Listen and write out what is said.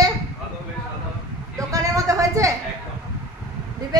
দোকানের মতো হয়েছে?